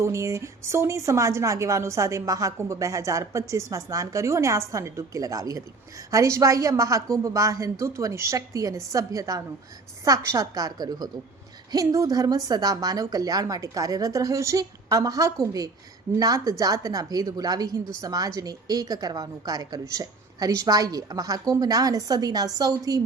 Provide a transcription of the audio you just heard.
સોનીએ સોની સમાજના આગેવાનો સાથે મહાકુંભ 2025માં સ્નાન કર્યું અને આસ્થાની ડૂબકી લગાવી હતી. હરીશભાઈએ મહાકુંભમાં હિન્દુત્વની શક્તિ અને સભ્યતાનો સાક્ષાત્કાર કર્યો હતો. હિન્દુ ધર્મ સદા માનવ કલ્યાણ માટે કાર્યરત રહ્યો છે. આ મહાકુંભે નાત જાતના ભેદ ભૂલાવી હિન્દુ સમાજને એક કરવાનું કાર્ય કર્યું છે. હરીશભાઈએ આ મહાકુંભના અને સદીના સૌથી